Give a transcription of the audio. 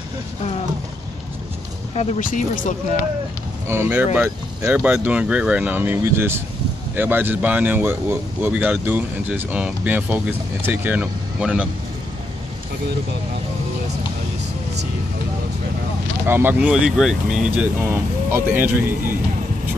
How the receivers look now? Everybody's doing great right now. I mean, everybody just buying in what we got to do and just being focused and take care of one another. Talk a little about Malcolm Lewis and how you see how he looks right now. Malcolm Lewis, he great. I mean, he just off the injury, he